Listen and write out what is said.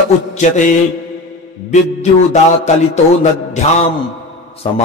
उच्यते। विद्युदाकलितो नद्यां।